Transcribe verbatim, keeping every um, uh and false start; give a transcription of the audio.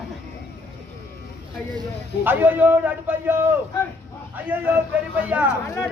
ஐயோ நடுப்பையோ, ஐயோ பெரிய பையா.